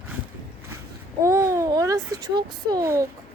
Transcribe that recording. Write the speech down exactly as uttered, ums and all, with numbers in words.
Oo, orası çok soğuk.